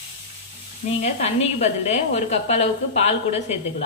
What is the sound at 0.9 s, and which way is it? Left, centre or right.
A woman's voice, centre.